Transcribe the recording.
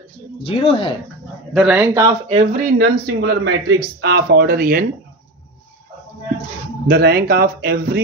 Zero है। The rank of every non singular matrix of order n, the rank of every